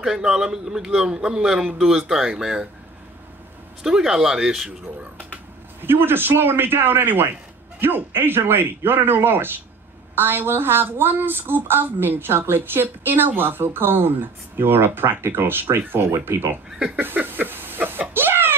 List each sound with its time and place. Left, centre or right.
0.0 s a man's voice: centre
3.8 s a man's voice: centre
5.8 s speech: right
17.0 s a sound: right